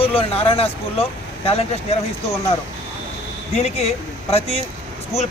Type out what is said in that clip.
నారాయణ స్కూల్లో talent test నిర్వహిస్తూ ఉన్నారు. దీనికి ప్రతి స్కూల్.